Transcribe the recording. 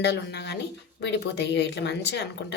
ఉన్నా కానీ విడిపోతాయి. ఇట్లా మంచిగా అనుకుంటా.